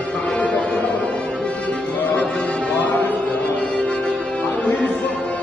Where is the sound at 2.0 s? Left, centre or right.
Left.